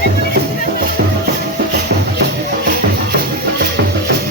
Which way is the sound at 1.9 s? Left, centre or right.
Right.